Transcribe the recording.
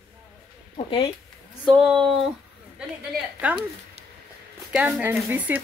Okay? So, Dali, dali. Come and visit.